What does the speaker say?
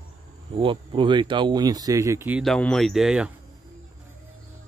Vou aproveitar o ensejo aqui e dar uma ideia.